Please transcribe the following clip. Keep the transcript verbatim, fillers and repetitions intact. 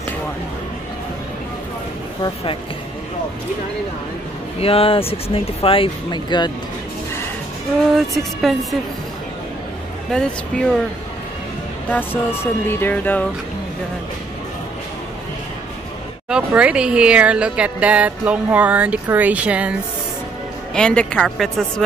One. Perfect. Yeah, six ninety-five. My God. Oh, it's expensive. But it's pure. Tassels and leader though. Oh my God. So pretty here. Look at that Longhorn decorations and the carpets as well.